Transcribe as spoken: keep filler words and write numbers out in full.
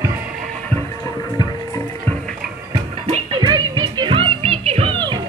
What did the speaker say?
Mickey hi, Mickey hi, Mickey ho!